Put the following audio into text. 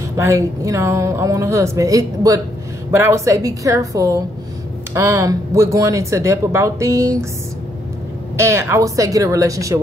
Like, you know, I want a husband. But I would say be careful with going into depth about things. And I would say get a relationship.